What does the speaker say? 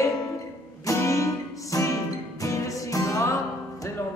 B C B le C kha zeilawng.